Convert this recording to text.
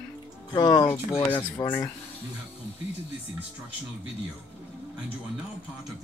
Oh boy, that's funny. You have completed this instructional video, and you are now part of